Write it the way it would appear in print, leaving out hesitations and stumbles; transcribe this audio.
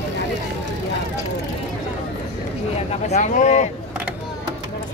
Finale bianco. Lui andava sempre.